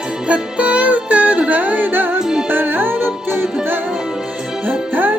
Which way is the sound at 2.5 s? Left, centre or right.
Right.